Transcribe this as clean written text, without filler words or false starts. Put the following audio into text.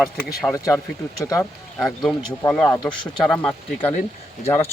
4 থেকে 4.5 ফিট উচ্চতার একদম ঝোপালো আদর্শ চারা, মাতৃকালীন। যারা।